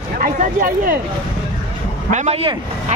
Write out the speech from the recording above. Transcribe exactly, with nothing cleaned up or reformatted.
ऐसा जी आइए। मैम आइए।